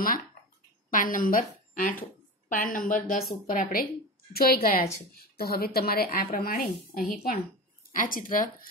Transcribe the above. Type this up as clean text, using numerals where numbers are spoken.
PAN number 8, PAN number 10 ઉપર આપણે જોઈ ગયા છે. તો હવે તમારે આ પ્રમાણે અહીં પણ આ ચિત્ર.